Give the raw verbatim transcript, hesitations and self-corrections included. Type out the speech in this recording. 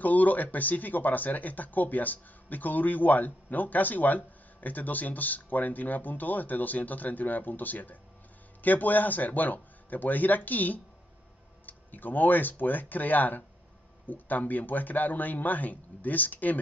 Duro específico para hacer estas copias, disco duro igual, ¿no? Casi igual. Este es doscientos cuarenta y nueve punto dos, este es doscientos treinta y nueve punto siete. ¿Qué puedes hacer? Bueno, te puedes ir aquí y, como ves, puedes crear, también puedes crear una imagen, disk image.